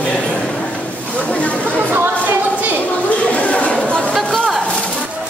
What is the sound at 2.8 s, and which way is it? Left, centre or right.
Chatter, left.